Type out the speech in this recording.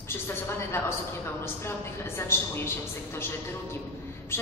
Przystosowany dla osób niepełnosprawnych zatrzymuje się w sektorze drugim.